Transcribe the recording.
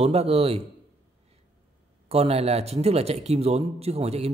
Bác ơi. Con này là chính thức là chạy kim rốn chứ không phải chạy kim.